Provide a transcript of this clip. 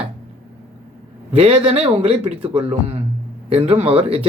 வேதனை உங்களை பிடித்து கொள்ளும் என்றும் அவர்.